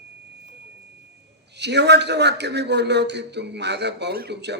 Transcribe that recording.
शेवटचं वाक्य मी बोललो की माझा भाऊ तुमच्या.